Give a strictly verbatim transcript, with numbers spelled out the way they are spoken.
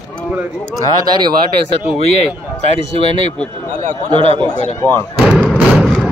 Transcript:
હા, તારી વાટે છે, તું વૈયાય, તારી સિવાય નહીં પૂપ ધડાકો કરે. કોણ?